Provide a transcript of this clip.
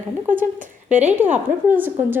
అంటే కొంచెం వెరైటీ అప్పుడప్పుడు కొంచెం.